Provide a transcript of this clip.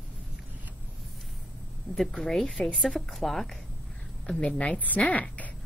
The gray face of a clock, a midnight snack.